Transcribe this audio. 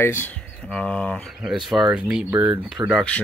As far as meat bird production.